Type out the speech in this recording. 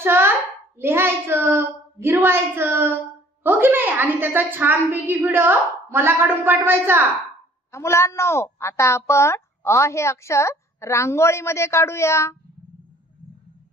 अक्षर लिहायचं, गिरवायचं, हो की नाही? आणि त्याचा छानपैकी व्हिडिओ मला काढून पाठवायचा. मुलांनो, आता आपण अ हे अक्षर रांगोळीमध्ये काढूया.